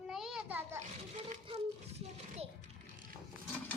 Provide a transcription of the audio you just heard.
नाही आहे दादा, इकडे थांब शकते.